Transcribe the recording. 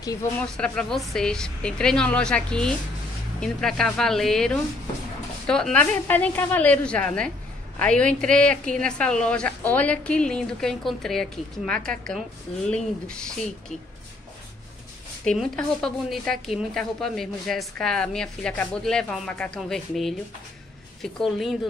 Aqui vou mostrar pra vocês. Entrei numa loja aqui, indo pra Cavaleiro. Tô, na verdade, em Cavaleiro já, né? Aí eu entrei aqui nessa loja. Olha que lindo que eu encontrei aqui. Que macacão lindo, chique. Tem muita roupa bonita aqui, muita roupa mesmo. Jéssica, minha filha, acabou de levar um macacão vermelho. Ficou lindo.